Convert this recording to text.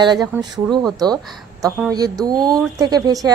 যখন শুরু হতো তখন ওই যে দূর থেকে ভেসে।